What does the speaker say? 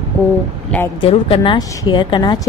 को लाइक ज़रूर करना, शेयर करना।